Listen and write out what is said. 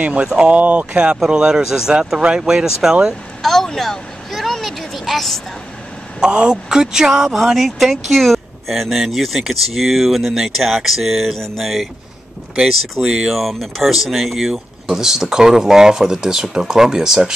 With all capital letters, is that the right way to spell it? Oh no, you'd only do the S though. Oh, good job, honey. Thank you. And then you think it's you, and then they tax it, and they basically impersonate you. So this is the Code of Law for the District of Columbia, Section.